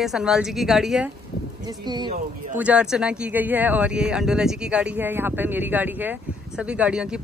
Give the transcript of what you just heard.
ये सनवाल जी की गाड़ी है जिसकी पूजा अर्चना की गई है, और ये अंडोला जी की गाड़ी है, यहाँ पे मेरी गाड़ी है। सभी गाड़ियों की।